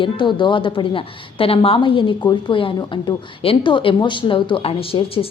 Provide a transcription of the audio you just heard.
ఎంతో దోహదపడిన తన మామయ్యని కోల్పోయాను అంటూ ఎంతో ఎమోషనల్ అవుతూ ఆయన షేర్.